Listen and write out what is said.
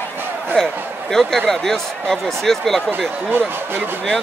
Eu que agradeço a vocês pela cobertura, pelo brilhante.